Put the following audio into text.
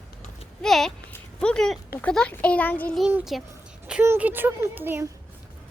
Ve bugün o kadar eğlenceliyim ki. Çünkü çok mutluyum.